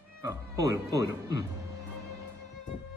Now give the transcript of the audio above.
ആ, പോരും പോരും.